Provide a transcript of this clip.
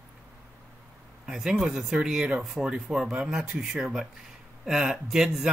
I think it was a 38 or 44, but I'm not too sure. But Dead